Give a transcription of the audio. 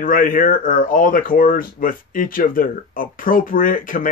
Right here are all the cores with each of their appropriate